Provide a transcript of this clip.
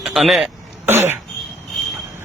અને.